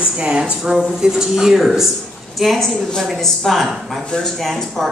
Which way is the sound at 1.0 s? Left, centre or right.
Centre.